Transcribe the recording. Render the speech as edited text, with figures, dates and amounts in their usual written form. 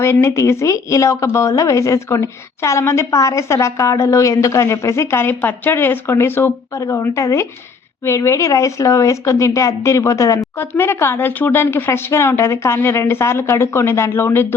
అవన్నీ తీసి ఇలా ఒక బౌల్లో వేసేసుకోండి. చాలామంది పారేస్తారు ఆ కాడలు ఎందుకు అని చెప్పేసి, కానీ పచ్చడి చేసుకోండి, సూపర్గా ఉంటుంది. వేడి వేడి రైస్లో వేసుకొని తింటే అద్దిరిపోతుంది. కొత్తిమీర కాడలు చూడడానికి ఫ్రెష్గానే ఉంటుంది, కానీ 2 సార్లు కడుక్కోండి, దాంట్లో ఉండే.